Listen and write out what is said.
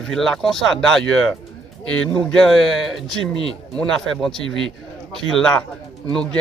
Vil la konsa. Dayè, e nou gen Jimmy, moun Afè Bon TV, ki la. Nou gen.